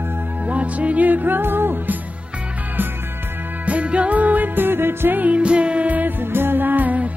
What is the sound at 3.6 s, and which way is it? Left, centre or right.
Music, right.